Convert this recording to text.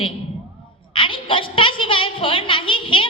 आणि कष्टाशिवाय फळ नाही हे.